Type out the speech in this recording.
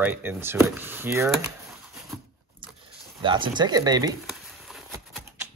Right into it here. That's a ticket, baby.